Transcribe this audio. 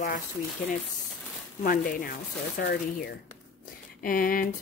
Last week, and it's Monday now, so it's already here. And